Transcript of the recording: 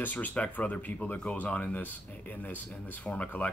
Disrespect for other people that goes on in this form of collecting.